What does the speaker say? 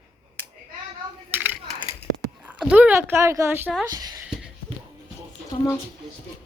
Dur dakika arkadaşlar. Tamam.